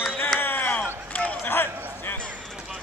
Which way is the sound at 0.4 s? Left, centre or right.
Left.